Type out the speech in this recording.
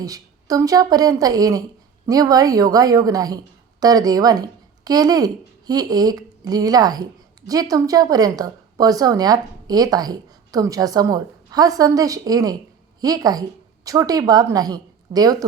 तुमच्यापर्यंत येणे निव्वळ योगायोग नाही, तर देवाने केलेली ही एक लीला आहे जी तुमच्यापर्यंत पोहोचवण्यात येत आहे. तुमच्यासमोर हा संदेश येणे ही काही छोटी बाब नाही. देव.